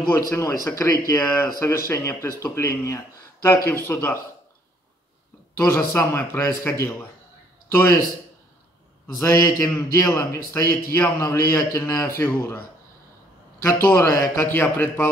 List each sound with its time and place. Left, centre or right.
0.2 s a man's voice: left
5.6 s speech: left
5.9 s a man's voice: left
9.2 s a man's voice: left
12.2 s speech: left
13.6 s a man's voice: left